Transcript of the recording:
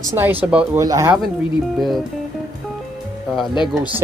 What's nice about, well, I haven't really built Lego.